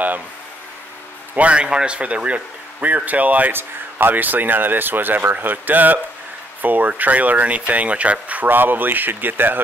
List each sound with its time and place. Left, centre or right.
1.3 s a man's voice: right
8.5 s a man's voice: right